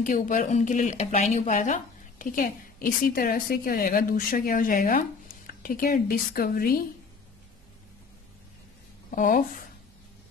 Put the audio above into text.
के ऊपर उनके लिए अप्लाई नहीं हो पाया था, ठीक है। इसी तरह से क्या हो जाएगा, दूसरा क्या हो जाएगा, ठीक है, डिस्कवरी ऑफ।